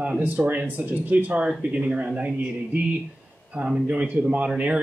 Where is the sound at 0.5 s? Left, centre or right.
Right.